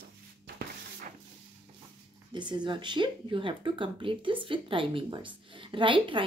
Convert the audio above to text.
This is worksheet. You have to complete this with rhyming words. Write.